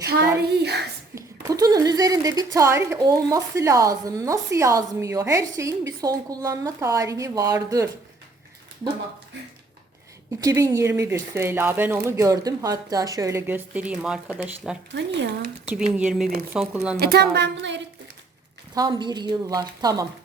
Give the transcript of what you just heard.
Tarihi yaz. Kutunun üzerinde bir tarih olması lazım. Nasıl yazmıyor? Her şeyin bir son kullanma tarihi vardır. Tamam. 2021 Süheyla, ben onu gördüm. Hatta şöyle göstereyim arkadaşlar. Hani ya? 2021 son kullanma tarihi. E tamam, ben bunu erittim. Tam bir yıl var. Tamam.